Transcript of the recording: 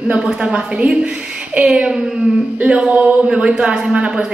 No puedo estar más feliz. Luego me voy toda la semana pues.